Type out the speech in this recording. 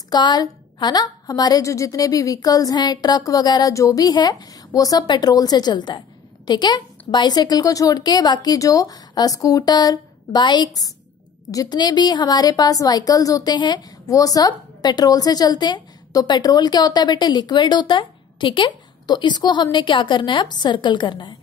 Car, है ना, हमारे जो जितने भी व्हीकल्स हैं, ट्रक वगैरह जो भी है, वो सब पेट्रोल से चलता है, ठीक है। बाइसाइकिल को छोड़ के बाकी जो स्कूटर, बाइक्स, जितने भी हमारे पास व्हीकल्स होते हैं वो सब पेट्रोल से चलते हैं। तो पेट्रोल क्या होता है बेटे? लिक्विड होता है, ठीक है। तो इसको हमने क्या करना है, अब सर्कल करना है।